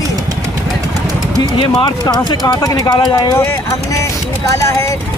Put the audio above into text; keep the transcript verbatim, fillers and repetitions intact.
ये मार्च कहाँ से कहाँ तक निकाला जाएगा? ये हमने निकाला है।